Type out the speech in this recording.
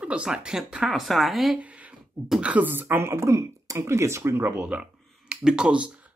Because like 10,000, eh? Because I'm gonna get a screen grab of that. Because